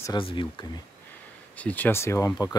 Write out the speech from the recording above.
С развилками. Сейчас я вам покажу.